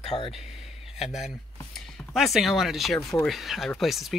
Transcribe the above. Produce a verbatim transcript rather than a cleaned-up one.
Card. And then last thing I wanted to share before we, I replace the speaker.